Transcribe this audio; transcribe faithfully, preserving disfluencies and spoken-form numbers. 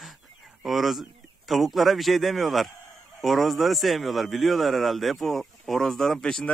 Horoz, tavuklara bir şey demiyorlar. Horozları sevmiyorlar. Biliyorlar herhalde. Hep o horozların peşinden.